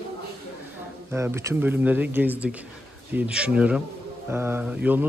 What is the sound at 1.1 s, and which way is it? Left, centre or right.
Speech, centre.